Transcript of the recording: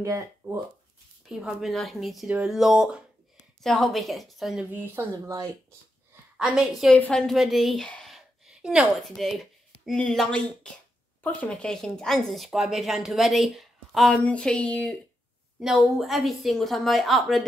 Get what people have been asking me to do a lot. So I hope it gets tons of views, tons of likes. And make sure your friends ready. You know what to do. Like, push notifications and subscribe if you haven't already. So you know every single time I upload.